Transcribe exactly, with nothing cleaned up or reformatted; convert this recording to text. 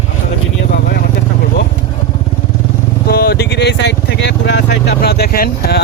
আপনাদেরকে নিয়ে যাওয়া যায়, আমরা চেষ্টা করব। তো দিঘির এই সাইড থেকে পুরো সাইডটা আপনারা দেখেন।